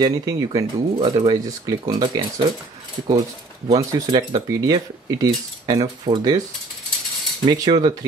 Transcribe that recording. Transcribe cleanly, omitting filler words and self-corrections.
Anything you can do, otherwise just click on the cancel, because once you select the PDF, it is enough for this. Make sure the